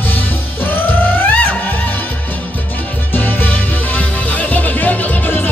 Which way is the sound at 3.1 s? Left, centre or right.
Left.